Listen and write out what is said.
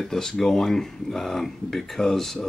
Get this going because